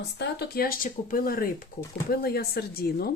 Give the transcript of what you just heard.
Остаток я ще купила рибку. Купила я сардіну.